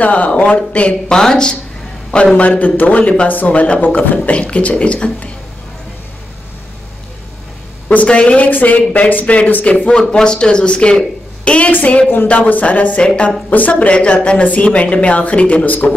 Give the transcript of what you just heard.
औरतें 5 और मर्द 2 लिबासों वाला वो कफन पहन के चले जाते हैं। उसका एक से एक बेड स्प्रेड, उसके 4 पोस्टर्स, उसके एक से एक उम्दा वो सारा सेटअप, वो सब रह जाता है। नसीब एंड में आखिरी दिन उसको।